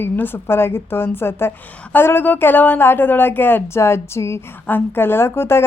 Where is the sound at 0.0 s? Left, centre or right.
Left.